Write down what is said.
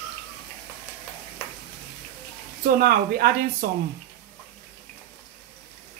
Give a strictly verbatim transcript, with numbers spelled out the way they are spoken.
So now I'll be adding some.